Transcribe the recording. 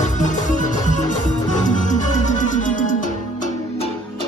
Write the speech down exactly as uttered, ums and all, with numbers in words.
(no speech)